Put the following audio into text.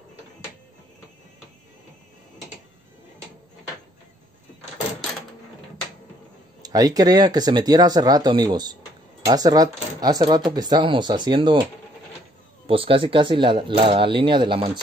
Ahí quería que se metiera hace rato, amigos. Hace rato que estábamos haciendo pues casi casi la línea de la manzana.